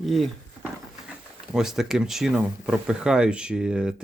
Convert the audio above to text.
І ось таким чином, пропихаючи.